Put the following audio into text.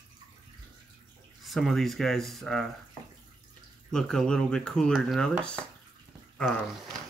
Some of these guys look a little bit cooler than others.